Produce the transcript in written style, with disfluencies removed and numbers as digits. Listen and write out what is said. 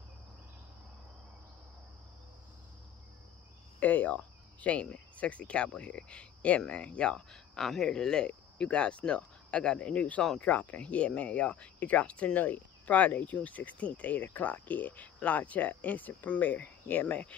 Hey, y'all. Shaman, Sexy Cowboy here. Yeah, man, y'all. I'm here to let you guys know I got a new song dropping. Yeah, man, y'all. It drops tonight, Friday, June 16th, 8 o'clock. Yeah, live chat, instant premiere. Yeah, man.